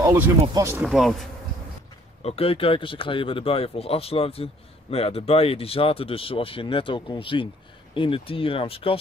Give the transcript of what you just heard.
Alles helemaal vastgebouwd. Oké kijkers, ik ga hier bij de bijenvlog afsluiten. Nou ja, de bijen die zaten dus, zoals je net ook kon zien, in de tierraamskast.